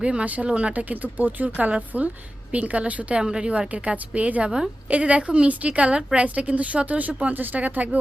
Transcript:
মাশাআল্লাহ, ওনাটা কিন্তু প্রচুর colourful, pink colour সুতো এমব্রয়ডারি ওয়ার্কের কাজ পেয়ে যাবা। এই যে দেখো মিষ্টি কালার, প্রাইসটা কিন্তু 1750 টাকা থাকবে।